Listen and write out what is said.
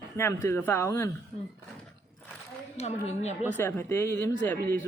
ยามถือกับฟ้าเอาเงิน ยามมาถึงเงียบเลย บ่แซ่บให้เตะอีหลีมันแซ่บอีหลี